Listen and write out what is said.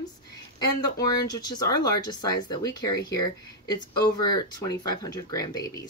And the orange, which is our largest size that we carry here, it's over 2,500 gram babies.